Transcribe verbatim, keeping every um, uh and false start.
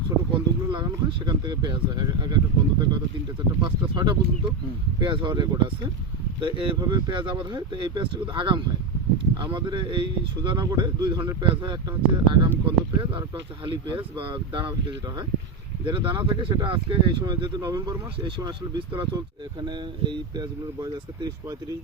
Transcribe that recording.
ছোট কন্দগুলো লাগানো হয়, সেখান থেকে পেঁয়াজ হয়। এক- এক একটা কন্দ থেকে হয়তো তিনটে, চারটা, পাঁচটা, ছয়টা পর্যন্ত পেঁয়াজ হওয়ার রেকর্ড আছে। তো এইভাবে পেঁয়াজ আবাদ হয়। তো এই পেঁয়াজটা কিন্তু আগাম হয়। আমাদের এই সুজানগরে দুই ধরনের পেঁয়াজ হয়, একটা হচ্ছে আগাম কন্দ পেঁয়াজ আর একটা হচ্ছে হালি পেঁয়াজ বা দানা থেকে যেটা হয়। যেটা দানা থাকে সেটা আজকে এই সময় যেহেতু নভেম্বর মাস, এই সময় আসলে বীজতলা চলছে। এখানে এই পেঁয়াজগুলোর বয়স আজকে তিরিশ পঁয়ত্রিশ।